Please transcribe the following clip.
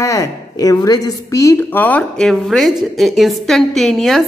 है? Average speed और average instantaneous.